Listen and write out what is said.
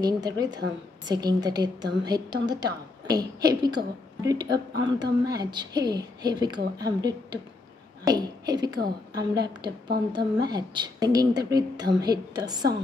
Singing the rhythm, hit on the top. Hey, here we go, writ up on the match. Hey, here we go, I'm writ up. Hey, here we go, I'm wrapped up on the match. Singing the rhythm, hit the song.